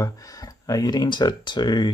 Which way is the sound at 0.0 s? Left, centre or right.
Left.